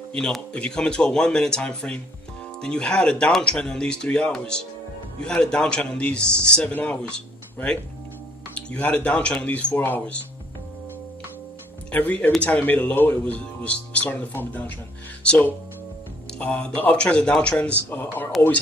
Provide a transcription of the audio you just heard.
You know, if you come into a 1 minute time frame, then you had a downtrend on these 3 hours. You had a downtrend on these 7 hours, right? You had a downtrend on these 4 hours. Every time it made a low, it was starting to form a downtrend. So the uptrends and downtrends are always